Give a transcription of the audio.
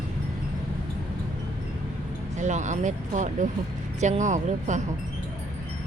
จะลองเอาเม็ดเพาะดู จะงอกหรือเปล่า